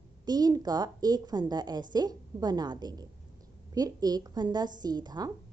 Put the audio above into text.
3 का एक फंदा ऐसे बना देंगे, फिर एक फंदा सीधा।